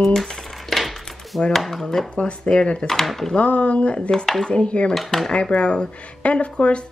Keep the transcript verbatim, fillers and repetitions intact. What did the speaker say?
Why do I have a lip gloss there that does not belong? This stays in here, my current eyebrow, and of course